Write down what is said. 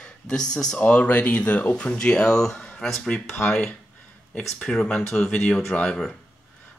This is already the OpenGL Raspberry Pi experimental video driver.